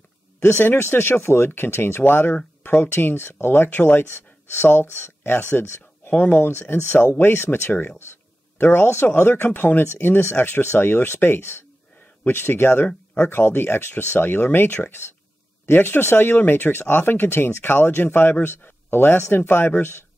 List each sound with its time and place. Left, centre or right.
0.4 s speech: left